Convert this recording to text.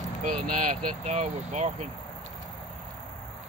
The other night, that dog was barking.